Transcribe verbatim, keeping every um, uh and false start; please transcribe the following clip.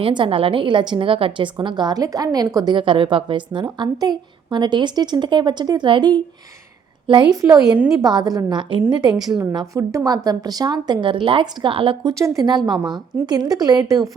And అలానే ఇలా చిన్నగా కట్ చేసుకున్న గార్లిక్ అండ్ నేను కొద్దిగా కరివేపాకు వేస్తున్నాను. అంతే, మన టేస్టీ చింతకాయ పచ్చడి రెడీ. లైఫ్లో ఎన్ని బాధలున్నా, ఎన్ని టెన్షన్లున్నా ఫుడ్ మాత్రం ప్రశాంతంగా రిలాక్స్డ్గా అలా కూర్చొని తినాలి మామ. ఇంకెందుకు లేటు?